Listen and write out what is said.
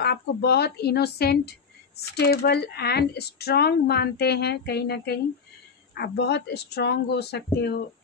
आपको बहुत innocent, stable and strong मानते हैं। कहीं ना कहीं आप बहुत स्ट्रांग हो सकते हो।